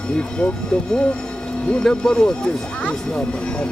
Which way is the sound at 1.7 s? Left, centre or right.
Centre.